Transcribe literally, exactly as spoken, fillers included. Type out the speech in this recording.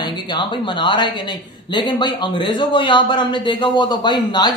कि हाँ भाई मना रहा है कि नहीं। लेकिन भाई अंग्रेजों को यहाँ पर हमने देखा वो तो भाई नाच।